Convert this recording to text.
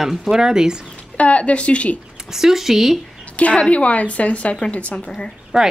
What are these? They're sushi. Sushi. Gabby wanted some, so I printed some for her.